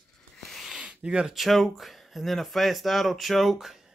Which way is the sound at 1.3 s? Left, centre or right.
Centre.